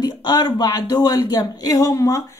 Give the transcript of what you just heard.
أربع دول جمع، إيه هما؟